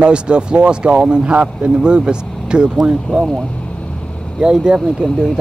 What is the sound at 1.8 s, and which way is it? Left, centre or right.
Speech, right.